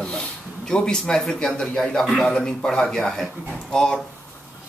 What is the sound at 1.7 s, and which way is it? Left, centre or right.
Speech, centre.